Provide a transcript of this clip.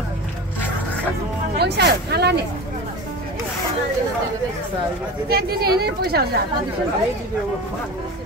पैसा खाला नि। त्यहाँ दिने होइन पैसा।